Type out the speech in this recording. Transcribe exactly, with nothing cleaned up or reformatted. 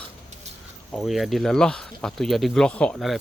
Orang jadi lelah, lepas tu jadi gelohok dalam.